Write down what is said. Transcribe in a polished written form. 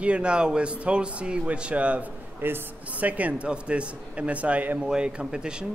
Here now with Tolsy, which is second of this MSI MOA competition.